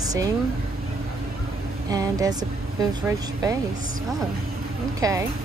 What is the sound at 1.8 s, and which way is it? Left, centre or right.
A woman's voice, centre.